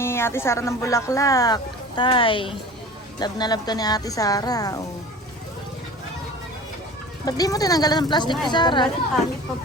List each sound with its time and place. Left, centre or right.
0.0 s speech: centre
7.3 s speech: centre